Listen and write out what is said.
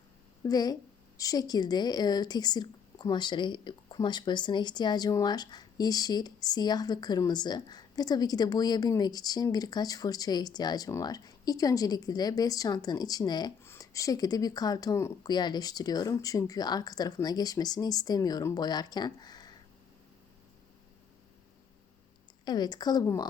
Ve şu şekilde tekstil kumaş boyasına ihtiyacım var. Yeşil, siyah ve kırmızı. Ve tabii ki de boyayabilmek için birkaç fırçaya ihtiyacım var. İlk öncelikle bez çantanın içine şu şekilde bir karton yerleştiriyorum. Çünkü arka tarafına geçmesini istemiyorum boyarken. Evet, kalıbımı